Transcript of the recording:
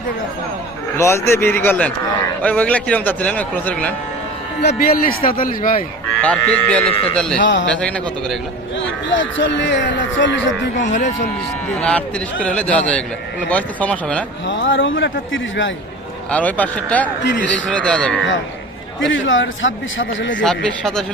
Loss দিয়ে বিক্রি করলেন। ওইগুলা কিরকম চাচ্ছিলেন ওই ক্রোসের গুলা? 42-43 ভাই। Per piece 42-43। হ্যাঁ। বেচা কিনা কত করে এগুলো? 40-এর দুই কম হলে 40। মানে 38 করে হলে দেওয়া যায় এগুলো। এগুলো বয়স তো 6 মাস হবে না? হ্যাঁ, আর ওমর একটা 30 ভাই। আর ওই পাশেরটা 30। 30 হলে দেওয়া যাবে। হ্যাঁ, 30 না, 26-27 হলে দিয়ে 26-27।